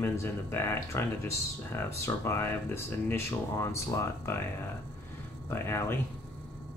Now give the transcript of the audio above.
In the back, trying to just have survived this initial onslaught by Ali.